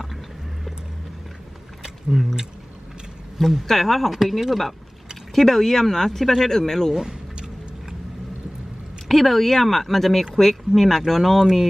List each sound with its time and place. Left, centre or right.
3.3 s speech: centre
5.3 s speech: centre
7.1 s vehicle: right
9.0 s speech: centre